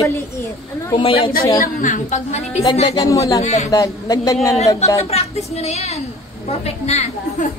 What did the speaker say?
Maliit. Ano? Dagdag Pumayat siya. lang na. Pag manipis na, Dagdagan mo lang, dagdag. Dagdag ng Pero pag dagdag. na-practice nyo na yan, perfect na.